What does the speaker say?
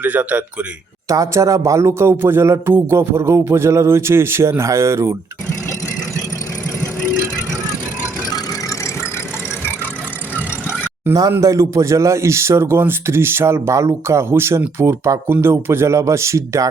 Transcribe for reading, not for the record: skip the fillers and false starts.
যাতায়াত করে। তাছাড়া ভালুকা উপজেলা টু গফরগাঁও উপজেলা রয়েছে Asian highway road. Nandail উপজেলা, ঈশ্বরগঞ্জ, ত্রিশাল, ভালুকা, হোসেনপুর, পাকুন্দিয়া উপজেলা বা সিড্ডা।